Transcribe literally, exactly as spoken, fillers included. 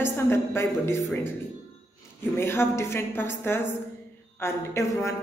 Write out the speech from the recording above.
Understand that Bible differently. You may have different pastors and everyone.